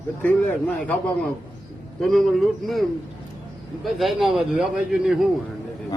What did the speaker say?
ไปถือเลขมาให้เขาบ้างว่าตัวนึงมันหลุดมือมันไปใส่หน้าว่าเหลือไปอยู่ในหูนั่นเด้